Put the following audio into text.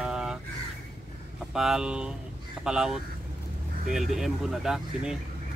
Kapal laut TLDM pun ada sini.